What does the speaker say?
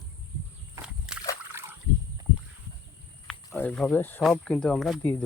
এইভাবে সব কিন্তু আমরা দিয়ে দেবো।